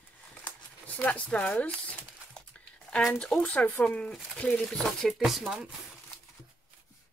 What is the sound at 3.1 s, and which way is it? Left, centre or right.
Speech, centre.